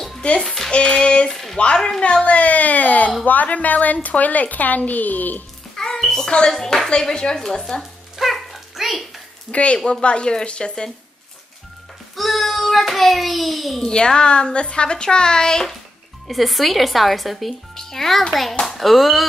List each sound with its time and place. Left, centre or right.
0.2 s a woman's voice: left
1.3 s speech: centre
2.2 s speech: left
6.0 s a child's voice: centre
7.3 s speech: centre
8.2 s dog: centre
9.5 s a woman's voice: left
12.2 s a child's voice: centre
13.8 s a woman's voice: centre
16.3 s speech: centre